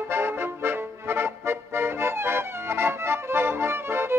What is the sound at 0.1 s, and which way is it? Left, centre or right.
Music, right.